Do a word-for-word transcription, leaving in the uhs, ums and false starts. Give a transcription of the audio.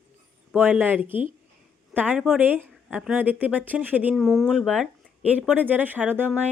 পয়লা আর কি। তারপরে আপনারা দেখতে পাচ্ছেন সেদিন মঙ্গলবার। এরপরে যারা সারদা মায়ের।